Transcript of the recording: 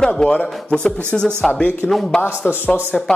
Agora, você precisa saber que não basta só separar.